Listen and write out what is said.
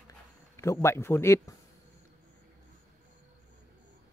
Thuốc bệnh phun ít.